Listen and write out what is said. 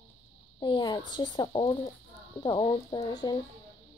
But yeah, it's just the old version.